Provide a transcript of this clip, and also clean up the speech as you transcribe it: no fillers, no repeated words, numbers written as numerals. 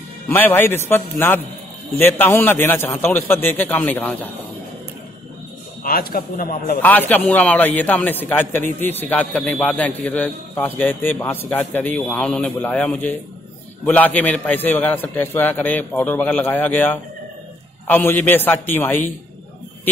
मैं भाई रिश्वत ना लेता हूँ ना देना चाहता हूँ, रिश्वत दे के काम नहीं कराना चाहता हूँ। आज का पूरा मामला बताइए। आज का पूरा मामला ये था, हमने शिकायत करी थी। शिकायत करने के बाद एंटी के पास गए थे, वहाँ शिकायत करी, वहाँ उन्होंने बुलाया मुझे, बुला के मेरे पैसे वगैरह सब टेस्ट वगैरह करे, पाउडर वगैरह लगाया गया। अब मुझे मेरे साथ टीम आई।